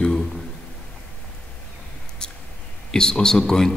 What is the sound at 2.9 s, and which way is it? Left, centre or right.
Speech, centre.